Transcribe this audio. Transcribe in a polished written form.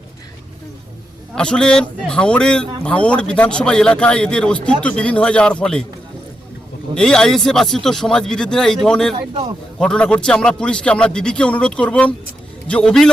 আসলে ভাঙড় বিধানসভা এলাকায় এদের অস্তিত্ব বিলীন হয়ে যাওয়ার ফলে এই আইএসএফ আশ্রিত সমাজ বিরোধীরা এই ধরনের ঘটনা করছে। আমরা পুলিশকে, আমরা দিদিকে অনুরোধ করব যে।